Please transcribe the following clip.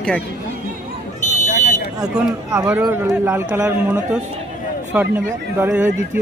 1। এখন আবারও লাল colour Manatosh shot নেবে দলের হয়ে দ্বিতীয়।